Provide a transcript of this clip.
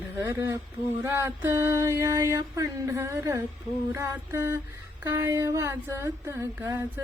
पंढरपुरात या या पंढरपुरात काय वाजत गाजत.